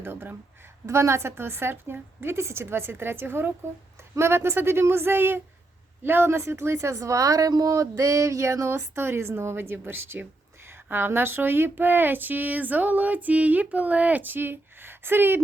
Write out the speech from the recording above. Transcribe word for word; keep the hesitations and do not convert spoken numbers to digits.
Добре. дванадцятого серпня дві тисячі двадцять третього року ми в етносадибі музеї Лялина Світлиця зваримо дев'яносто різновидів борщів. А в нашої печі золотії плечі, срібні.